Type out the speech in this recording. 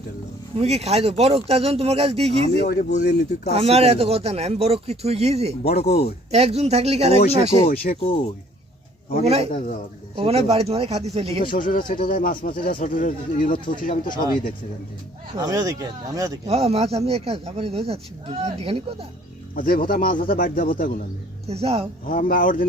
তুমি কি খাই তো বড় তার জন্য তোমার কাছে দিয়ে গিয়েছি। আমি ওইটা বুঝিনি, তুই কাজ আমার এত কথা না, আমি বড় কি থুই গিয়েছি? বড় কই? একজন থাকলে কি আর একজন আসে? কই সে কই, সে কই? আমাকে কথা জবাব দে। ওখানে বাড়ি তোমার খাতি চলে গেছে। শ্বশুরের সেটা যায় মাছ মাছে যায়, শ্বশুরের ইয়ে থুছিস, আমি তো সবই দেখছি এখান থেকে। আমিও দেখি, আমিও দেখি। হ্যাঁ, মাছ আমি একা যাবারই হয়ে যাচ্ছি, দিখানি কথা। আর যে ভোতা মাছ আছে বাড়ি যাবো তা গুনালে। তো যাও। হ্যাঁ, আমরা অরিজিনাল।